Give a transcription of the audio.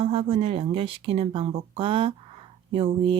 화분을 연결시키는 방법과 요 위에.